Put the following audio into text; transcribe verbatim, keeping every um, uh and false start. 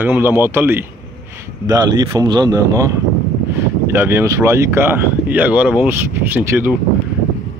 Largamos a moto ali. Dali fomos andando, ó. Já viemos pro lado de cá e agora vamos sentido.